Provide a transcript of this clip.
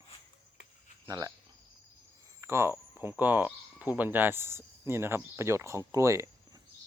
นั่นแหละ ก็ผมก็พูดบรรยาย นี่นะครับ ประโยชน์ของกล้วย